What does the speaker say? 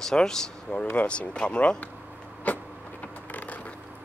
Sensors, your reversing camera.